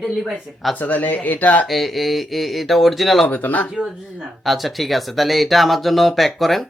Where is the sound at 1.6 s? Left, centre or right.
Centre.